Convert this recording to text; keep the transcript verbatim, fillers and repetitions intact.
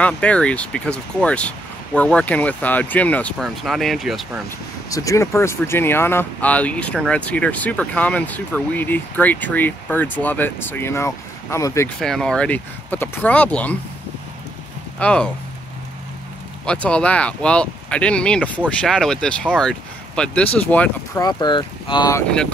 Not berries, because of course we're working with uh, gymnosperms, not angiosperms. So Juniperus virginiana, uh, the eastern red cedar, super common, super weedy, great tree, birds love it, so you know, I'm a big fan already. But the problem, oh, what's all that? Well, I didn't mean to foreshadow it this hard, but this is what a proper uh,